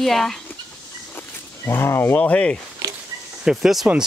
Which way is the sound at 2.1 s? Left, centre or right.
Centre.